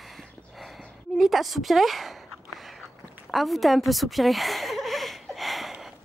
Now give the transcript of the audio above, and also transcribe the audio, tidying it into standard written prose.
Milly, t'as soupiré? Ah, vous, t'as un peu soupiré.